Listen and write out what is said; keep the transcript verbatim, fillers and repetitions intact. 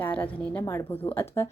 ಆರಾಧನೆಯನ್ನು ಮಾಡ್ಬೋದು. ಅಥವಾ.